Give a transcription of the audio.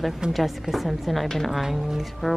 They're from Jessica Simpson. I've been eyeing these for a